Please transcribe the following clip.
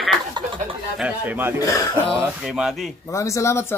Eh, kay Madi. Oras kay Madi. Maraming salamat sa